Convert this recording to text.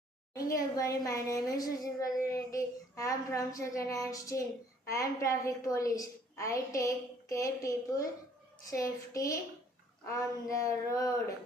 Morning everybody, my name is Sujit Reddy. I am from Second Einstein. I am traffic police. I take care people safety on the road.